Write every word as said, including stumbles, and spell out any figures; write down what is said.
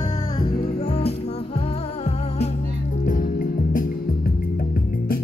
You broke my heart.